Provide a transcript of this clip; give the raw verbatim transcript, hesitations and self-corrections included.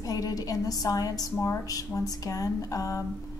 In the Science March once again. Um,